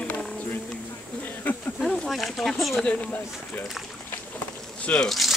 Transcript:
Is there anything? I don't like to capture. Okay. So.